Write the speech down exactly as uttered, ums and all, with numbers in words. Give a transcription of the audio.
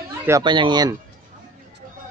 Siapa yang ingin?